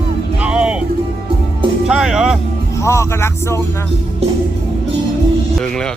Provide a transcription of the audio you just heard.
เอาใช่เหรอ พ่อก็รักส้มนะ ถึงแล้ว